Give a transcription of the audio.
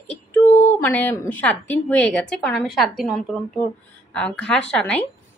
একটু মানে 7 দিন হয়ে গেছে, কারণ আমি 7 দিন অন্তর অন্তর ঘাস আনাই।